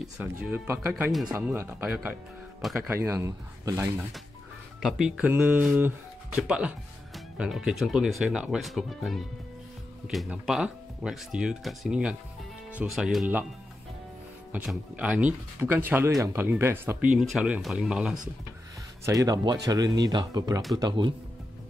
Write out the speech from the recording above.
Saja pakai kain yang sama lah, tak payah pakai kain yang berlainan. Tapi kena cepat lah. Dan okey, contohnya saya nak wax kebukaan ni. Okey, nampak ah wax dia dekat sini kan. So saya lap macam ini bukan cara yang paling best, tapi ini cara yang paling malas lah. Saya dah buat cara ni dah beberapa tahun.